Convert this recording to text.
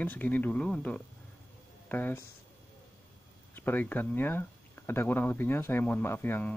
Mungkin segini dulu untuk tes spray gunnya. Ada kurang lebihnya saya mohon maaf yang